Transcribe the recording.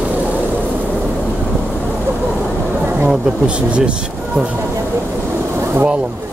Вот, допустим, здесь тоже валом.